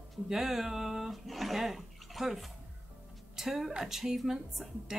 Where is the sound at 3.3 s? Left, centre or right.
Centre.